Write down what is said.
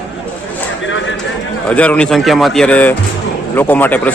હજારોની સંખ્યામાં અત્યારે લોકો માટે.